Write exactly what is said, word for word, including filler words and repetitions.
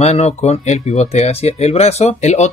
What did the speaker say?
Mano con el pivote hacia el brazo. El otro